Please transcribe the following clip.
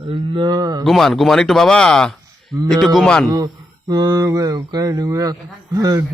ঘুমান ঘুমান একটু বাবা, একটু ঘুমান।